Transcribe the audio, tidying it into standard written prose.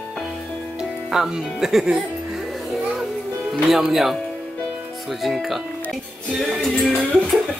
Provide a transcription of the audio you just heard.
Am. Mniam, mniam. Słodzinka. To you.